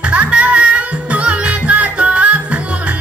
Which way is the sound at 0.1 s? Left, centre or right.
Right.